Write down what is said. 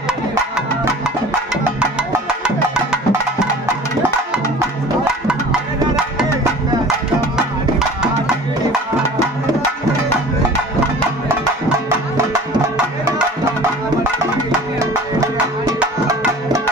(no speech)